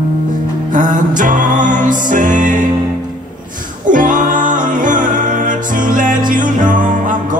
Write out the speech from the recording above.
I don't say one word to let you know I'm gone.